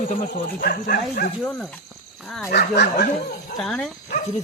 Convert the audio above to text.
તમે શોધી કીધું તમે. આઈ ગયો ને, હા, આઈ ગયો ને. તાણે.